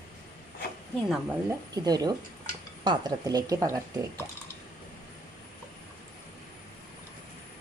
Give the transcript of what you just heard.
ഇനി നമ്മൾ ഇതൊരു പാത്രത്തിലേക്ക് പകർത്തി വയ്ക്കാം.